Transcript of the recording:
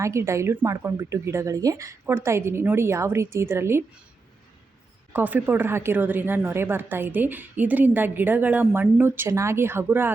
Dilute ಮಾಡ್ಕೊಂಡ್ಬಿಟ್ಟು ಗಿಡಗಳಿಗೆ ಕೊಡ್ತಾ ಇದ್ದೀನಿ. ನೋಡಿ ಯಾವ ರೀತಿ ಇದರಲ್ಲಿ ಕಾಫಿ ಪೌಡ್ರ್ ಹಾಕಿರೋದ್ರಿಂದ ನೊರೆ ಬರ್ತಾ ಇದೆ. ಇದರಿಂದ ಗಿಡಗಳ ಮಣ್ಣು ಚೆನ್ನಾಗಿ ಹಗುರ.